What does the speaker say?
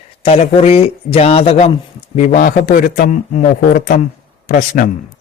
തലക്കുറി, ജാതകം, വിവാഹപ്പൊരുത്തം, മുഹൂർത്തം, പ്രശ്നം.